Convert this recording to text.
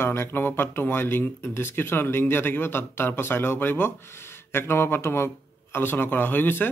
কাৰণ 1 নম্বৰ পাৰ্টটো মই link ডিছক্ৰিপশ্যনত link দিয়া থাকিব, তাৰ পৰা চাই ল'ব পাৰিব। 1 নম্বৰ পাৰ্টটো মই আলোচনা কৰা হৈ গৈছে।